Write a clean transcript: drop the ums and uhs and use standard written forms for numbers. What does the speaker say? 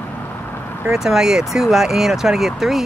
Every time I get two, I end up trying to get three.